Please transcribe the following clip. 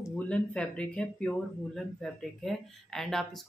Woollen fabric है, pure woollen fabric है। And आप इसको